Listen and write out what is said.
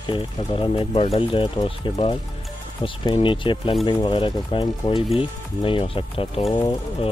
कि अगर हम एक बार डल जाए तो उसके बाद उस पर नीचे प्लम्बिंग वगैरह का काम कोई भी नहीं हो सकता। तो।